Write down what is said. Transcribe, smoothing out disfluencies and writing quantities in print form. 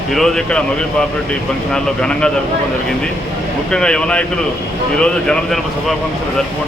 ఈరోజు ఇక్కడ మొగిలి పాపిరెడ్డి ఫంక్షన్ హాల్లో ఘనంగా జరుపుకోవడం జరిగింది. ముఖ్యంగా యువ నాయకులు ఈరోజు జన్మదిన శుభాకాంక్షలు జరుపుకోవడం.